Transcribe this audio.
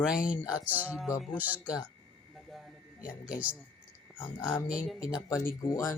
Brain at si Babuska. Yan guys, ang aming pinapaliguan.